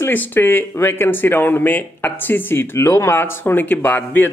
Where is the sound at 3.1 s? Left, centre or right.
Left.